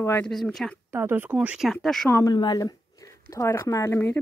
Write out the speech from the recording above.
Var idi bizim kənddə, daha doğrusu qonşu kənddə Şamil müəllim, tarix müəllimi idi.